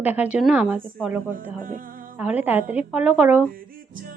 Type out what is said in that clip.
দেখার জন্য আমাকে ফলো করতে হবে, তাহলে তাড়াতাড়ি ফলো করো।